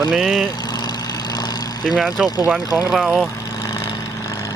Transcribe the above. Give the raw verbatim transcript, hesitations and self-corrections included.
วันนี้ ทีมงานโชคภูวันของเรา